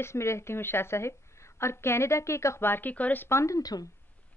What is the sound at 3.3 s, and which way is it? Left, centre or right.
Speech, left.